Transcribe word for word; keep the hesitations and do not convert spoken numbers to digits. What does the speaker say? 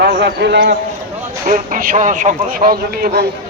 নওগাঁ জেলা বিএনপি সহ সকল সহযোগী এবং।